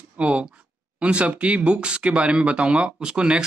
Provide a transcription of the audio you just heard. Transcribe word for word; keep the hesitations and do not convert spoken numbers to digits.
वो उन सब की बुक्स के बारे में बताऊंगा, उसको नेक्स्ट।